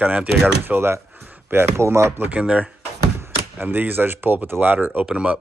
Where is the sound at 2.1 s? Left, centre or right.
Right.